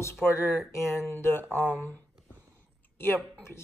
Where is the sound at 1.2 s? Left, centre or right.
Left.